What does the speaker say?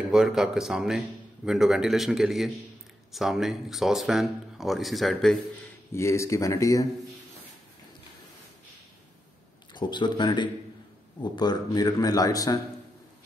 Work आपके सामने window ventilation के लिए, सामने एग्जॉस्ट फैन और इसी साइड पे ये इसकी वैनिटी है, खूबसूरत वैनिटी। ऊपर मिरर में लाइट्स हैं।